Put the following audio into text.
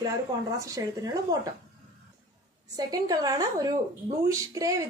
ആ ഒരു കോൺട്രാസ്റ്റ് ഷെയ്ഡിൽ തന്നെയുള്ള ബോട്ടം. സെക്കൻഡ് കളറാണ് ഒരു ബ്ലൂയിഷ് ഗ്രേ.